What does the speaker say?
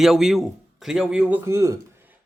Clear View Clear View ก็คือ